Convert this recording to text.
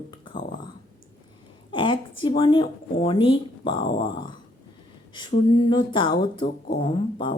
খাওয়া। এক জীবনে অনেক পাওয়া, শূন্যতাও তো কম পাওয়া।